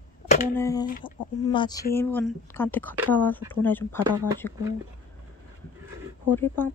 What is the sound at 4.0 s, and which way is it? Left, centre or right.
Speech, centre.